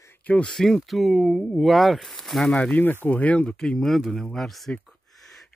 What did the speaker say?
Que eu sinto o ar na narina correndo, queimando, né? O ar seco.